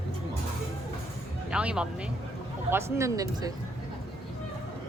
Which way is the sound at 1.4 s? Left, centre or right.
Centre.